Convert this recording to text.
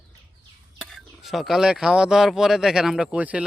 সকালে খাওয়া দাওয়ার পরে দেখেন আমরা কই চলে।